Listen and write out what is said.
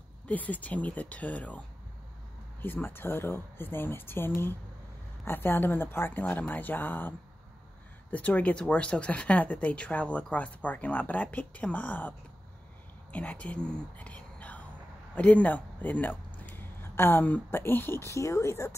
This is Timmy the turtle. He's my turtle. His name is Timmy. I found him in the parking lot of my job. The story gets worse though, because I found out that they travel across the parking lot. But I picked him up, and I didn't know. But isn't he cute? He's a